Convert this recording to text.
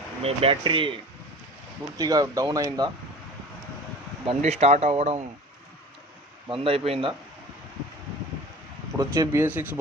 మీ battery పూర్తిగా down అయిందా? బండి స్టార్ట్ అవ్వడం బంద్ అయిపోయిందా? ఇప్పుడు వచ్చే BS6.